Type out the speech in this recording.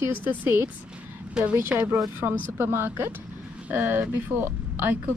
Use the seeds which I brought from supermarket before I cook.